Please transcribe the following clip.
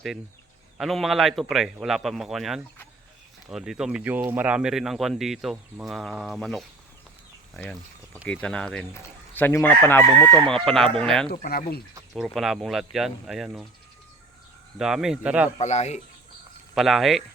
Anong mga lahi to, pre? Wala pa makuha niyan? O, dito medyo marami rin ang kuan dito, mga manok. Ayan, papakita natin. Saan yung mga panabong mo to? Mga panabong na yan? Ito, panabong. Puro panabong lahat yan. Ayan oh. Dami, tara. Palahi. Palahi.